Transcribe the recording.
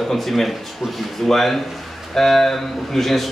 Acontecimento desportivo do ano, o que nos